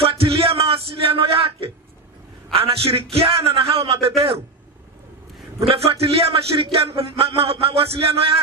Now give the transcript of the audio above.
Fuatilia mawasiliano yake, anashirikiana na hawa mabeberu. Tumefuatilia mawasiliano yake.